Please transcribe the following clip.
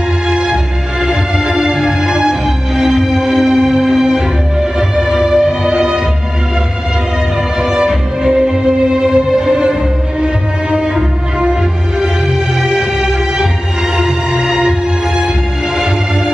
(no speech)